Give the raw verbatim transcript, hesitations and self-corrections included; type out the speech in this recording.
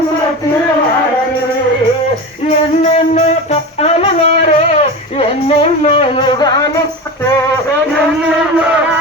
ఎన్నెన్నో కాలు మారే, ఎన్నెన్నో యుగాలు మారే, ఎన్నెన్నో.